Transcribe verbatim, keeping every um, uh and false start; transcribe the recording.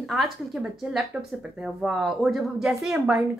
आजकल के बच्चे लैपटॉप से पढ़ते हैं, वाह। और जब जैसे ही हम बाहर।